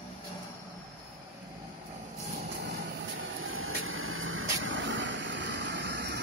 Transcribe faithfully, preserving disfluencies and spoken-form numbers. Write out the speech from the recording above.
(no speech)